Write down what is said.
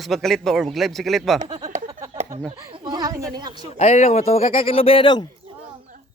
Magkalit ba or mag-live si kalit ba? Ay, dong, matawag ka kay Lubi na dong.